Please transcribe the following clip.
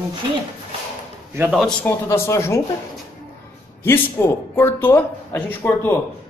Juntinha, já dá o desconto da sua junta. Riscou, cortou, a gente cortou.